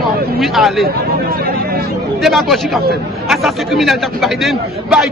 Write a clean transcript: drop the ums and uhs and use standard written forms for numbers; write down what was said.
Kouri ale. Demagoji k ap fèt. Asasen kriminèl tankou Biden bay.